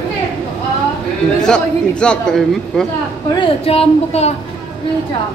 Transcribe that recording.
In chak tawh em? Chak, ril ṭam bawk a, ril ṭam.